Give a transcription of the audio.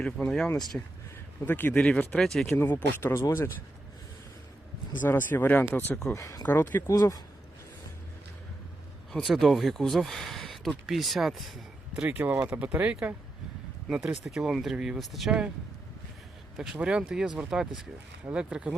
По наявності. Отакі Deliver 3, які нову пошту розвозять. Зараз є варіанти: оце короткий кузов. Оце довгий кузов. Тут 53 кВт батарейка. На 300 км її вистачає. Так що варіанти є, звертайтесь. Електрика.